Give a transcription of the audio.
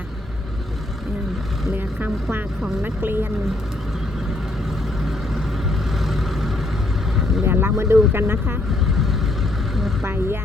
เรือข้ามฟากของนักเรียน เดี๋ยวเรามาดูกันนะคะ ไปยาก